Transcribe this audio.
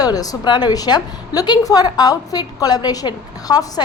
ஒரு சூப்பரான விஷயம். Looking for outfit collaboration, half.